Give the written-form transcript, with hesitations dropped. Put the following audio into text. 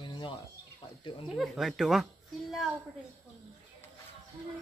Nyoe, Pak Tuk. Pak Tuk, ah. Silau ku telepon.